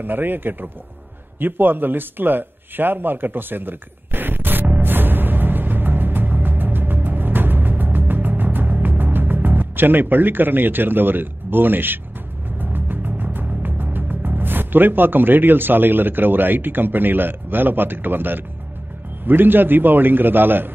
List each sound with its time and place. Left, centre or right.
0.0 s a man's voice: right
1.4 s a sound: right
12.5 s music: right
13.6 s a man's voice: right